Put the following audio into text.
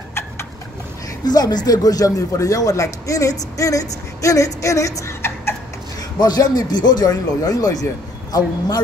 This is a mistake go Germany for the year word like in it, in it, in it, in it. But Germany, behold your in-law. Your in-law is here. I will marry.